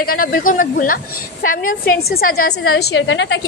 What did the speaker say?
करना बिल्कुल मत भूलना। फैमिली और फ्रेंड्स के साथ ज़्यादा से ज़्यादा शेयर करना ताकि।